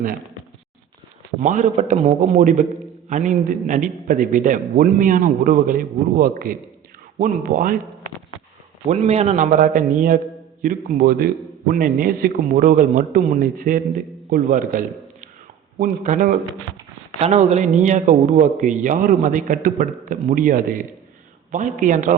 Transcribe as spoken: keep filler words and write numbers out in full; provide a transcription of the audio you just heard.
மாறுபட்ட முகமூடி அணிந்து நடிப்பதை விட உண்மையான உறவுகளை உருவாக்கு. உன் வாழ் உண்மையான நபராக நீயாக இருக்கும்போது உன்னை நேசிக்கும் உறவுகள் மட்டும் உன்னை சேர்ந்து கொள்வார்கள். உன் கனவு கனவுகளை நீயாக உருவாக்கு. யாரும் அதை கட்டுப்படுத்த முடியாது. வாழ்க்கை என்றால்.